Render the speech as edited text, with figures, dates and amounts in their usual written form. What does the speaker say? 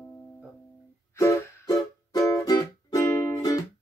Oh.